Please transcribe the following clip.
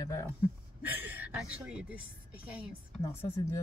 9 heures. Actually, 10 et 15. Non, ça c'est